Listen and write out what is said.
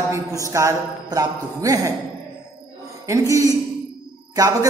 पुरस्कार प्राप्त हुए हैं। इनकी काव्य।